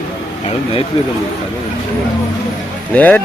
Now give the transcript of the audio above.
അയാൾ നേരിട്ട് വരുന്നുണ്ട്. നേരിട്ട്.